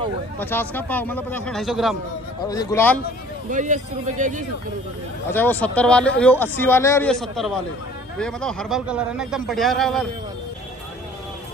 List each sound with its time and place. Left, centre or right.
0.4 s speech: centre
2.4 s a man's voice: centre
3.4 s speech: right
5.3 s speech: centre